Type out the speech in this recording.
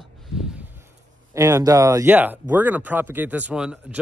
And yeah, we're gonna propagate this one.